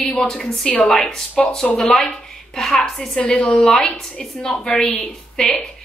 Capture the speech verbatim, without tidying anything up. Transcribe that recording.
Want to conceal like spots or the like, perhaps it's a little light, it's not very thick.